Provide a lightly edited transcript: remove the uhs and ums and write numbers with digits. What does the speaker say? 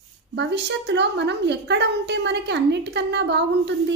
భవిష్యత్తులో మనం ఎక్కడ ఉంటే మనకి అన్నిటికన్నా బాగుంటుంది?